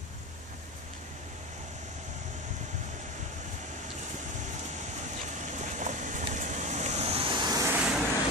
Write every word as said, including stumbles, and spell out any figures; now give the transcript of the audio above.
(no speech)